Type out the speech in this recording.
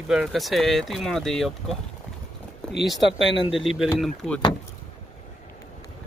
Kasi ito yung mga day off ko. I-start tayo ng delivery ng food.